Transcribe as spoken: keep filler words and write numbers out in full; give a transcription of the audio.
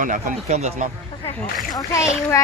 Now come film this, Mom. Okay. Okay, you ready?